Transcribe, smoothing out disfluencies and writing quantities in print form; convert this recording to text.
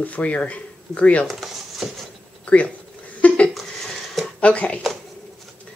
For your grill. Okay.